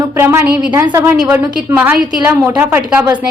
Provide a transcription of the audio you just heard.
प्रमाणे विधानसभा निवडणुकीत महायुतीला मोठा फटका बसण्याची.